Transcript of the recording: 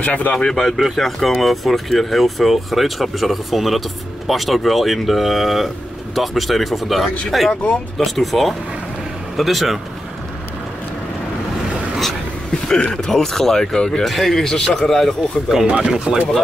We zijn vandaag weer bij het brugje aangekomen waar we vorige keer heel veel gereedschapjes hadden gevonden. Dat past ook wel in de dagbesteding van vandaag. Kijk eens wie er aankomt. Dat is toeval. Dat is hem. Het hoofd gelijk ook, hè. Meteen weer zo'n chagrijnig ochtend. Kom, maak hem nog gelijk blij.